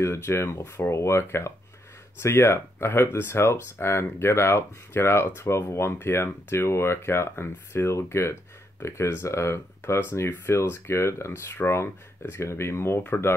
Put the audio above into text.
The gym or for a workout. So yeah, I hope this helps, and get out at 12 or 1 p.m., do a workout and feel good, because a person who feels good and strong is going to be more productive.